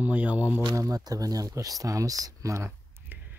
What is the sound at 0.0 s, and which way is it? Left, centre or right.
Speech, right.